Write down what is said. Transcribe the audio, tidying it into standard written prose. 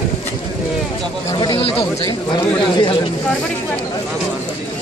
घरपट्टिकोले त हुन्छ कि?